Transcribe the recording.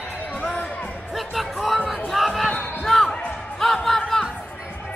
Hit the corner, Kevin! No! Up, up, up!